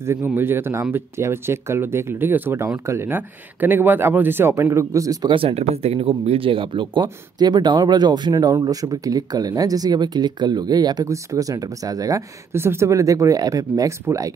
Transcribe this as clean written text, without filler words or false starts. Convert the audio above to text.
देखने को मिल जाएगा, तो नाम भी यहाँ पे चेक कर लो, देख लो, ठीक है। उसके बाद डाउनलोड कर लेना। करने के बाद आप लोग जैसे ओपन करोगे कुछ इस प्रकार से इंटरफेस देखने को मिल जाएगा आप लोग को। तो यहाँ पे डाउनलोड वाला जो ऑप्शन है, डाउनलोड ऑप्शन पर क्लिक कर लेना है। जैसे यहाँ पे क्लिक कर लोगे, यहाँ पे कुछ इस प्रकार से इंटरफेस आ जाएगा। तो सबसे पहले देख पा रहे FF max full.